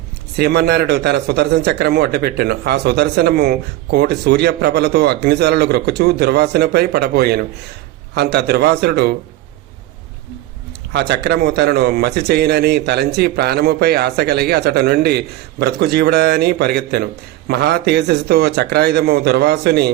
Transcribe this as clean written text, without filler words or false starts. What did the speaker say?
శ్రీమన్నారాయణుడు తన సుదర్శన చక్రము అడ్డుపెట్టెను. ఆ సుదర్శనము కోటి సూర్యప్రభలతో అగ్నిజ్వాలలు గ్రొక్కుచూ దుర్వాసునిపై పడబోయెను. అంత దుర్వాసుడు ఆ చక్రము తనను మసి చేయునని తలంచి ప్రాణముపై ఆశ కలిగి అచట నుండి బ్రతుకు జీవుడని పరిగెత్తెను. మహా తేజస్సుతో చక్రాయుధము దుర్వాసుని.